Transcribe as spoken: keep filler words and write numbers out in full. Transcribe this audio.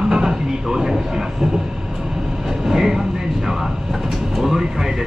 丹波橋に到着します。京阪電車はお乗り換えです。